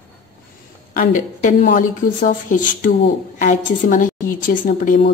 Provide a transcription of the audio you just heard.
And 10 molecules of H2O add చేసి మనం heat చేసినప్పుడు ఏమవుతుంది?